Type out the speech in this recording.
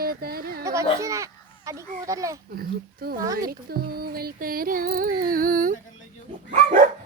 തരാം. കൊച്ചിനെ അധികം ഊതല്ലേ. മുത്തുമണിത്തൂവൽ തരാം.